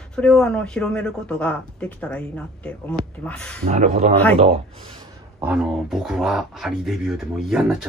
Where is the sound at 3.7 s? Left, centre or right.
Right.